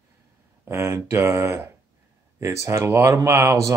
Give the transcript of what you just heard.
And it's had a lot of miles